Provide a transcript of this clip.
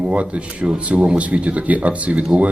Що в цілому світі такі акції відбуваються.